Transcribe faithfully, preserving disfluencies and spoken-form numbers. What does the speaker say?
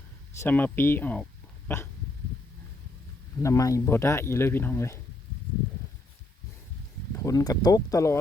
สมาปีออกปะ น้ำไม้บ่ได้เลยพี่น้องเลย ผลกระตกตลอด.